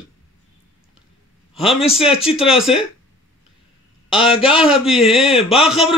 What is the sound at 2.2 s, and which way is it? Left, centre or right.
Speech, centre.